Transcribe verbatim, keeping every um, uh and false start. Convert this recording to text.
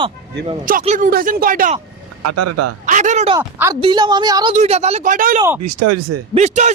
Chocolate উঠাইছেন কয়টা? আঠারোটা। আঠেরোটা। আর দিলাম আমি আরো দুইটা, তাহলে কয়টা হইলো? বিশটা হয়েছে। বিশটা।